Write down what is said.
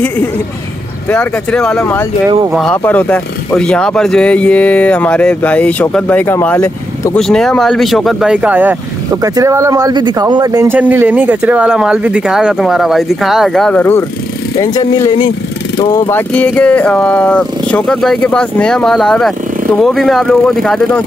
तो यार कचरे वाला माल जो है वो वहाँ पर होता है और यहाँ पर जो है ये हमारे भाई शौकत भाई का माल है। तो कुछ नया माल भी शौकत भाई का आया है, तो कचरे वाला माल भी दिखाऊंगा, टेंशन नहीं लेनी। कचरे वाला माल भी दिखाएगा तुम्हारा भाई, दिखाएगा ज़रूर, टेंशन नहीं लेनी। तो बाकी ये कि शौकत भाई के पास नया माल आया हुआ है, तो वो भी मैं आप लोगों को दिखा देता हूँ।